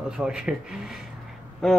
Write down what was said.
Motherfucker.